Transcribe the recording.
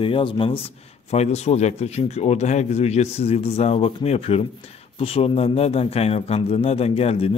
Yazmanız faydası olacaktır. Çünkü orada herkese ücretsiz yıldızname bakımı yapıyorum. Bu sorunların nereden kaynaklandığı, nereden geldiğini